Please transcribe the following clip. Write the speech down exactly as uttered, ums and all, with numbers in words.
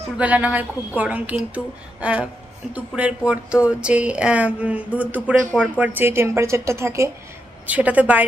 দুপুরবেলা না হয় খুব গরম, কিন্তু দুপুরের পর তো যেই দুপুরের পর পর যে টেম্পারেচারটা থাকে সেটাতে বাইরে।